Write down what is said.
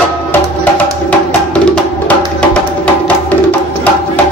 (no speech)